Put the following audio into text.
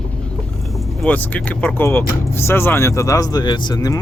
От скільки парковок. Все зайнято, да, здається?